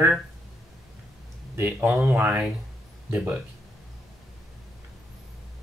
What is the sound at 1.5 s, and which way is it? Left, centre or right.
Speech, right.